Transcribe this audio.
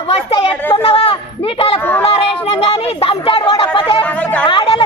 వస్తే ఎట్లున్నావా నీకు అలా పూలారేసినాం కానీ దంచాడు ఓడకపోతే ఆడల.